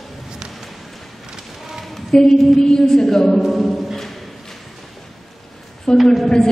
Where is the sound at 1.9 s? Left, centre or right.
Centre.